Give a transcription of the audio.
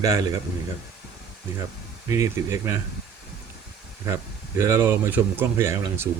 ได้เลยครับตรงนี้ครับ นี่ครับ นี่ 10x นะครับ เดี๋ยวเราลองมาชมกล้องขยายกำลังสูง